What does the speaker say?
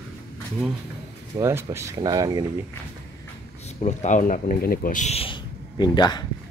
Bos, bos, kenangan gini iki. 10 tahun aku ning kene, Bos. Pindah.